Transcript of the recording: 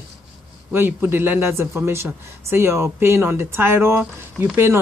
Where you put the lender's information. Say you're paying on the title, you're paying on.